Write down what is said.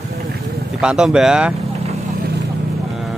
Dipantau, Mbah.